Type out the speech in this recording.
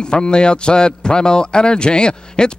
From the outside, Primal Energy. It's